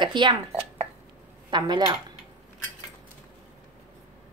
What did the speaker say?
กระเทียม ตำไว้แล้ว